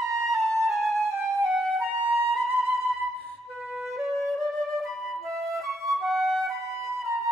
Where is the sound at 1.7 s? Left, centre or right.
Right.